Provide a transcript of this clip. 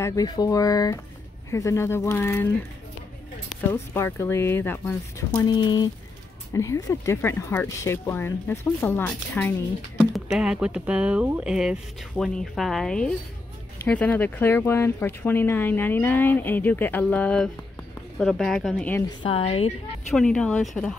Bag before. Here's another one. So sparkly. That one's 20. And here's a different heart-shaped one. This one's a lot tiny. Bag with the bow is 25. Here's another clear one for $29.99, and you do get a love little bag on the inside. $20 for the